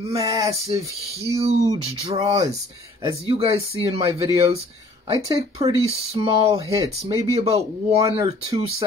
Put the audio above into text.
Massive, huge draws. As you guys see in my videos, I take pretty small hits, maybe about 1 or 2